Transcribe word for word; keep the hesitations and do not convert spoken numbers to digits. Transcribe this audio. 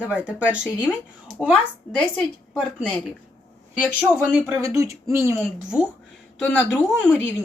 Давайте перший рівень. У вас десять партнерів. Якщо вони приведуть мінімум двох, то на другому рівні.